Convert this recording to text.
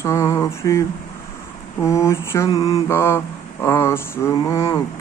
मुसाफिर, ओ चंदा आसमां।